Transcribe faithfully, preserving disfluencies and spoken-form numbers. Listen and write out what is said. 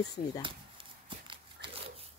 있습니다.